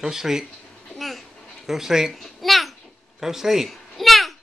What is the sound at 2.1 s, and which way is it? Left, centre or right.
Babbling, centre.